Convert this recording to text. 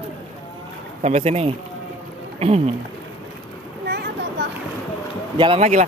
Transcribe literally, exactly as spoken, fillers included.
Sampai sini. Naik atau apa? Jalan lagi lah.